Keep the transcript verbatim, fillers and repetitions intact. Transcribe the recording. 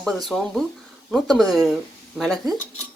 ஐம்பது சோம்பு, நூற்றம்பது மிளகு.